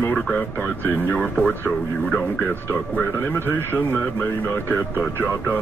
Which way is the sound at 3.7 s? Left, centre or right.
Left.